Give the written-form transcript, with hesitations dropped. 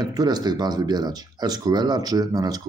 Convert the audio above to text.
Które z tych baz wybierać? SQL-a czy non-SQL?